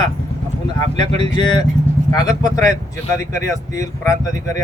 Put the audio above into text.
आपण आपल्याकडील जे कागदपत्र आहेत, जिल्हाधिकारी असतील, प्रांत अधिकारी.